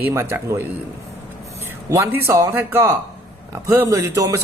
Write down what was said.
มาจากหน่วยอื่น วันที่ 2 ท่านก็เพิ่มหน่วยจู่โจมไป